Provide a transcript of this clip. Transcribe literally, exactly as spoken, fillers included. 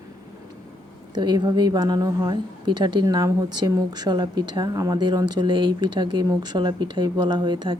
তো এভাবেই বানানো হয়। পিঠাটির নাম হচ্ছে মুগশলা পিঠা। আমাদের অঞ্চলে এই পিঠাকে মুগশলা পিঠাই বলা হয়ে থাকে।